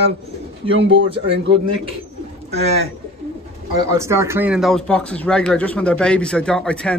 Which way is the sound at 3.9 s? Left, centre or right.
Centre.